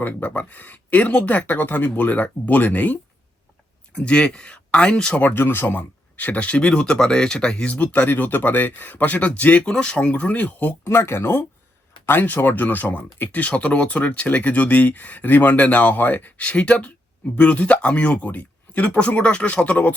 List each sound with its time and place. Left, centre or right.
0.0 s speech: left
3.9 s speech: left
5.2 s speech: left; by 7.7 s centre
7.7 s speech: left
10.2 s speech: left
10.8 s speech: left
12.0 s speech: left
16.4 s speech: left